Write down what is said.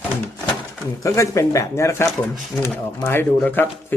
เขาก็จะเป็นแบบนี้นะครับ ผมนี่ออกมาให้ดูนะครับ